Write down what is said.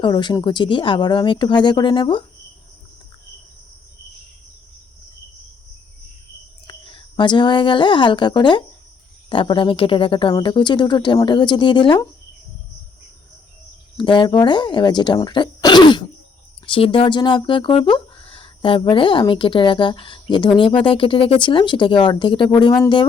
ও রসুন কুচি দিয়ে আবারও আমি একটু ভাজা করে নেব। ভাজা হয়ে গেলে হালকা করে তারপরে আমি কেটে রাখা টমেটো কুচি, দুটো টমেটো কুচি দিয়ে দিলাম। দেওয়ার পরে এবার যে টমেটোটা সিদ্ধ হওয়ার জন্য অপেক্ষা করব। তারপরে আমি কেটে রাখা যে ধনিয়া পাতা কেটে রেখেছিলাম সেটাকে অর্ধেকটা পরিমাণ দেব।